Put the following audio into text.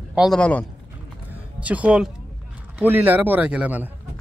Oldi balon. Чехол, polilari bor akalar mana.